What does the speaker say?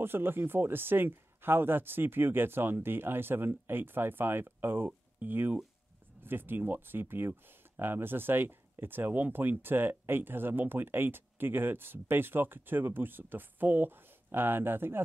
Also looking forward to seeing how that CPU gets on, the i7-8550U 15 watt CPU. As I say, it's a 1.8, has a 1.8 gigahertz base clock, turbo boosts up to 4, and I think